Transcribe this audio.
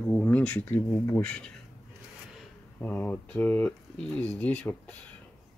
Уменьшить либо убольшить. Вот. И здесь вот.